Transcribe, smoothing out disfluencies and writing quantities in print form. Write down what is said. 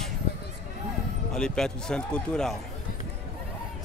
Ali perto do Centro Cultural.